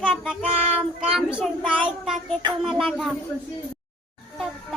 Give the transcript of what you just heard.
करता काम, काम शब्द ऐकतात येतो मला घाम.